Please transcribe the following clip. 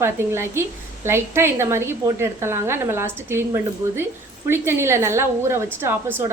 பார்த்தீங்களாக்கி லைட்டாக இந்த மாதிரி போட்டு எடுத்தலாங்க. நம்ம லாஸ்ட்டு க்ளீன் பண்ணும்போது புளித்தண்ணியில் நல்லா ஊற வச்சுட்டு ஆப்ப சோடா.